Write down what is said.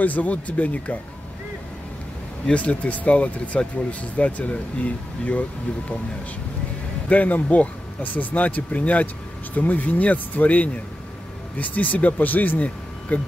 Зовут тебя никак, если ты стал отрицать волю Создателя и ее не выполняешь. Дай нам Бог осознать и принять, что мы венец творения, вести себя по жизни, как